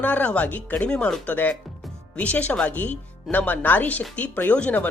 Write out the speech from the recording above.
ಗಮನಾರ್ಹವಾಗಿ ಕಡಿಮೆ ಮಾಡುತ್ತದೆ. ವಿಶೇಷವಾಗಿ ನಮ್ಮ ನಾರಿ ಶಕ್ತಿ ಪ್ರಯೋಜನವನ್ನು.